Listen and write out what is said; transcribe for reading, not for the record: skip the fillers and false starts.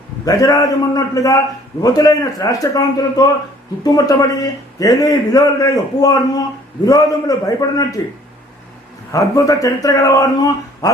గజరాజమన్నట్లుగా యువతులైన శ్రేష్టకాంతులతో చుట్టుముట్టబడి తేలి విలోలుడై ఒప్పువారును, విరోధములు భయపడినట్టు అద్భుత చరిత్ర గలవారును.